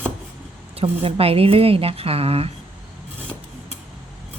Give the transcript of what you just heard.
ชมกันไปเรื่อยๆนะคะ